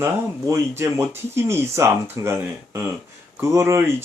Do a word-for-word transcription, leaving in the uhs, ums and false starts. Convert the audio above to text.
뭐 이제 뭐 튀김이 있어, 아무튼간에. 어. 그거를.